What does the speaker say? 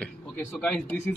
Okay, so guys, this is